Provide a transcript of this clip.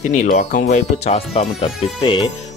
లోకం వైపు చాస్తాము తప్పిస్తే.